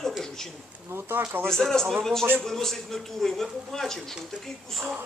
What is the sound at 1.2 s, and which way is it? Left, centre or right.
Speech, right.